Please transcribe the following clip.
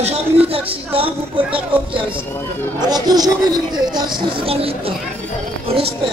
Jamais eu d'accident, vous pouvez faire confiance. On a toujours eu les danseuses dans l'état. On espère.